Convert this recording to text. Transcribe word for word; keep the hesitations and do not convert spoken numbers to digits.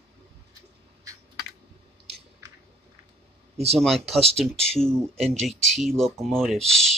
These are my custom two N J T locomotives.